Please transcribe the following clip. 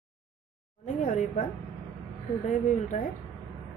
Morning everyone. Today we will write.